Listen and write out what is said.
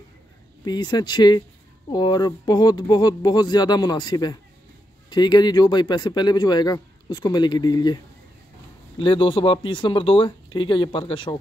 Piece है 6 और बहुत बहुत बहुत ज़्यादा मुनासिब है, ठीक है जी। जो भाई पैसे पहले भिजवाएगा उसको मिलेगी डील। ये ले दोस्तों आप पीस नंबर 2 है, ठीक है। ये पर का शौक।